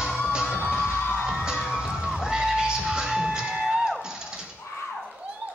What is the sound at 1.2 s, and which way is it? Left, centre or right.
Music, centre.